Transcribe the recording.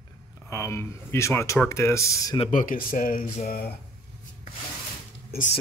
You just want to torque this. In the book it says